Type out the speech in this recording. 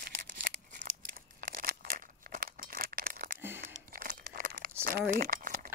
Sorry.